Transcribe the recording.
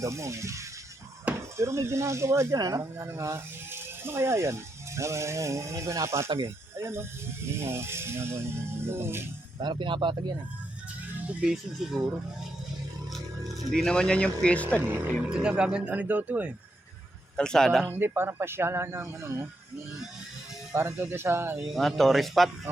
Damo eh. Pero may ginagawa dyan, ano? Parang ano nga, Ano kaya yan? Ano pinapatag eh. Ayan oh. Yun nga, ginagawa niya ng lutang niya. Parang pinapatag yan eh. Ito basin siguro. Hindi naman yan yung piyesta dito. Yung Ito na gagawin, ano daw to eh. Kalsada. Parang, hindi, parang pasyalan ng ano, yung, parang to sa yung Mga tourist spot.